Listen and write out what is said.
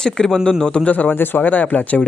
शेतकरी बंधूंनो, तुमच्या सर्वांचे स्वागत आहे आपल्या आजच्या व्हिडिओ.